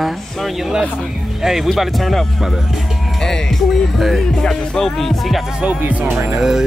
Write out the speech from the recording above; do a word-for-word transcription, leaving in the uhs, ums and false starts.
Learn your lesson. Hey, we about to turn up. My bad. Hey. Hey. He got the slow beats. He got the slow beats on right now.